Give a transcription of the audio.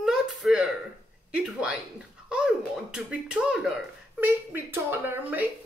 Not fair, it whined. I want to be taller. Make me taller, make